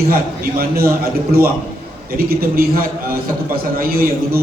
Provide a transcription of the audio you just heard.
Lihat di mana ada peluang. Jadi kita melihat satu pasar raya yang dulu.